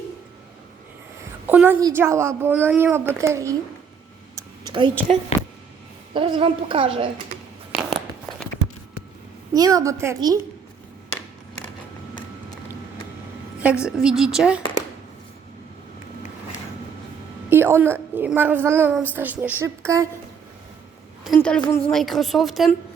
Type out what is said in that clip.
Ona nie działa, bo ona nie ma baterii. Czekajcie. Zaraz wam pokażę. Nie ma baterii. Jak widzicie. I ona ma rozwaloną strasznie szybkę. Ten telefon z Microsoftem.